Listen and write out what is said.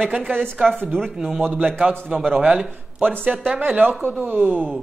A mecânica desse Call of Duty no modo Blackout, se tiver um Battle Royale, pode ser até melhor que o do